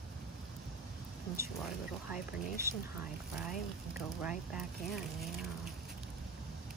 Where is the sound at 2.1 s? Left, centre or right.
Centre.